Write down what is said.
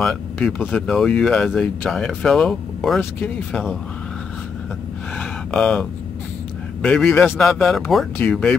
Want people to know you as a giant fellow or a skinny fellow? Maybe that's not that important to you.